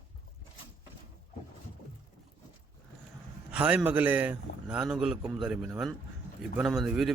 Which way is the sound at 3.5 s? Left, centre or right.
Centre.